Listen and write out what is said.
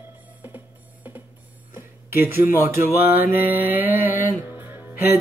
Get your motor running. Head.